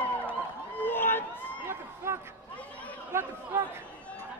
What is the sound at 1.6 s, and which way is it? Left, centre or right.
Run, right.